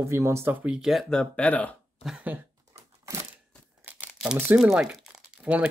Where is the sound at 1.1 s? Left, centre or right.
Centre.